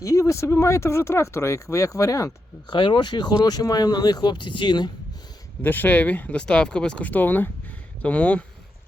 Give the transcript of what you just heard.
І ви собі маєте вже трактора, як варіант. Хороші, хороші маємо на них, хлопці, ціни. Дешеві, доставка безкоштовна. Тому.